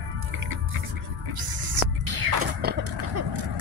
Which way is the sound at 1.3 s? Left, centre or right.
Right.